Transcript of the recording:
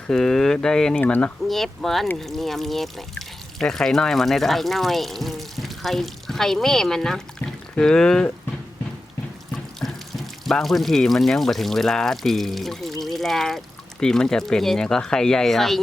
คือได้อันนี้มันเนาะ เย็บมัน เนี่ยเย็บอะ ได้ไข่น้อยมันเนี่ย ไข่น้อย ไข่แม่มันนะ คือบางพื้นที่มันยังบ่ถึงเวลาตี้ บ่ถึงเวลา ตี้มันจะเป๋นหยังก็ไข่ใหญ่อะ ไข่ให